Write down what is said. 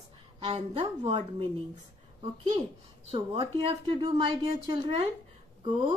and the word meanings. Okay, so what you have to do, my dear children, go.